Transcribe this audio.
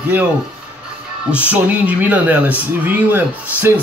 Aqui é o Soninho de Milanello. Esse vinho é